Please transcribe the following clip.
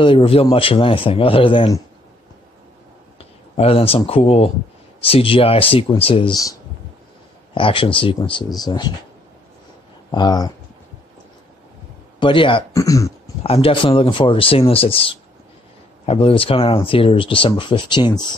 Reveal much of anything other than some cool CGI sequences, action sequences. But yeah, I'm definitely looking forward to seeing this. I believe it's coming out in theaters December 15th.